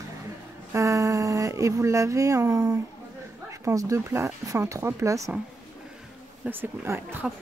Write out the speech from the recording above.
Et vous l'avez en, je pense, deux places, enfin trois places. Hein. Là, c'est ouais,